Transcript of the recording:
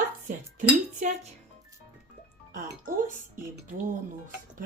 20-30. А ось і бонус.